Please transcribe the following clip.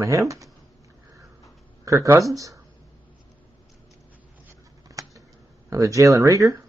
To him. Kirk Cousins. Another Jalen Reagor.